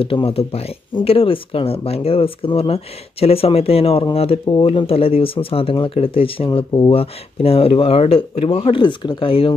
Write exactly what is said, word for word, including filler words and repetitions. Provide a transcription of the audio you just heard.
അത് ഭയങ്കര റിസ്ക്കാണ്. ഭയങ്കര റിസ്ക് എന്ന് പറഞ്ഞാൽ ചില സമയത്ത് ഞാൻ ഉറങ്ങാതെ പോലും തലേ ദിവസം സാധനങ്ങളൊക്കെ എടുത്ത് വെച്ച് ഞങ്ങൾ പോവുക. പിന്നെ ഒരുപാട് ഒരുപാട് റിസ്ക്കാണ്. കയ്യിലും.